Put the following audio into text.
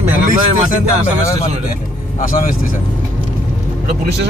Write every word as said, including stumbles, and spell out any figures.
মেঘালয়ের মাটিতে আসামের স্টেশন এটা। আসাম স্টেশন। এটা পুলিশ স্টেশন।